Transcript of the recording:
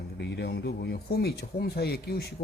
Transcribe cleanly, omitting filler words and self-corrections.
그리고 일회용도 보면 홈이 있죠. 홈 사이에 끼우시고.